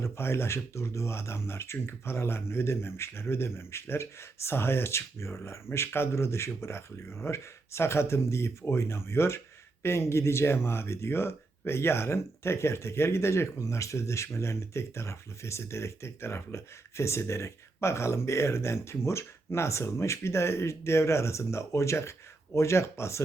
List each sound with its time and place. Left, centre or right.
0.0 s speech: left